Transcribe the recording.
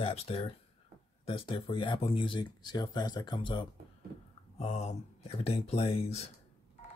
Apps there. That's there for you. Apple Music. See how fast that comes up. Everything plays.